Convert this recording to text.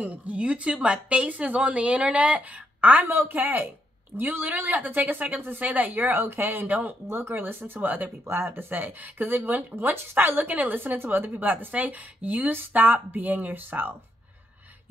YouTube, my face is on the internet. I'm okay. You literally have to take a second to say that you're okay and don't look or listen to what other people have to say. Because once you start looking and listening to what other people have to say, you stop being yourself.